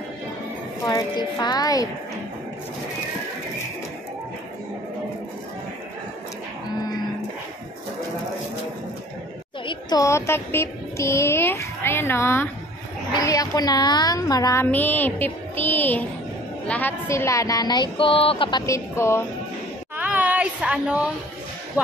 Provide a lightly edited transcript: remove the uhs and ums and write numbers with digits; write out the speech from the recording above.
45. So ito, tag 50. Ayan o. Bili ako ng marami. 50. Lahat sila. Nanay ko, kapatid ko. Hi! Sa ano?